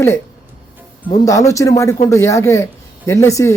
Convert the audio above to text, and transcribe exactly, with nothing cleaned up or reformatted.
ಮುಂದೆ ಆಲೋಚನೆ ಮಾಡಿಕೊಂಡು ಹೇಗೆ L I C.